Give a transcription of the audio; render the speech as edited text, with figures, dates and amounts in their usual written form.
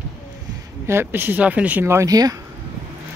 Yep, this is our finishing line here.